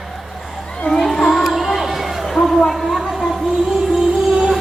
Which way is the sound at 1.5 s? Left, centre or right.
Centre.